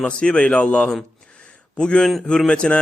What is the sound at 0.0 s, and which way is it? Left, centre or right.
Speech, centre.